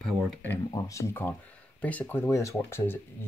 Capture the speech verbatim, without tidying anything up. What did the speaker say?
Powered um, R C car. Basically, the way this works is